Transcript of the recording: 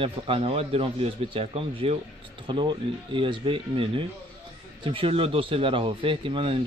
في القنوات ديروهم في ال USB تاعكم. تجيو تدخلوا ال USB menu، تمشيو le dossier اللي راهو فيه كيما أنا.